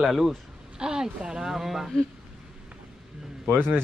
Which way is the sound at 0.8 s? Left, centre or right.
Centre.